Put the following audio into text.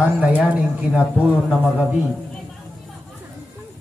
Na ya nin kinatulun na magabi.